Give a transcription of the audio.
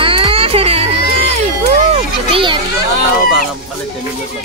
Tingnan. Tao ba nga palit kay nindot ba?